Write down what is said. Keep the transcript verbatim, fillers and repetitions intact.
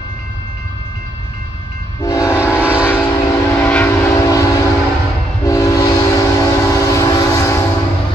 (no speech)